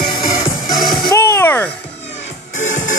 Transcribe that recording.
4.